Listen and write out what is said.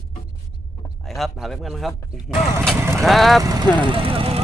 ไปครับหาไปกันนะครับ ครับ